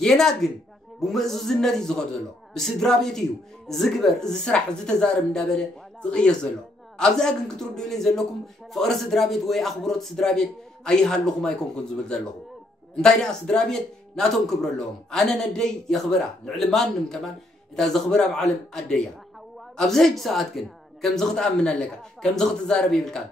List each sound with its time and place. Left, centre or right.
0.0 s a man's voice: centre
6.0 s a man's voice: centre